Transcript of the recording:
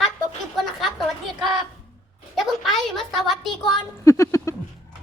ครับจบคลิปก่อนนะครับ สวัสดีครับ อย่าเพิ่งไปมาสวัสดีก่อน